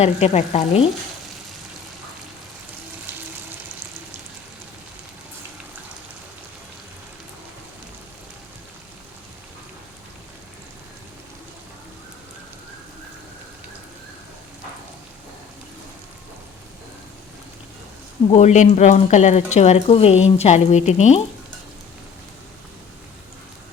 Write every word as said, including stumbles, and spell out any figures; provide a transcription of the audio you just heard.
గరిటె పెట్టాలి. Golden brown colour వచ్చే వరకు వేయించాలి వీటిని.